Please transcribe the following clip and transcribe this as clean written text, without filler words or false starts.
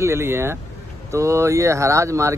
ले लिए हैं। तो ये हराज मार्केट।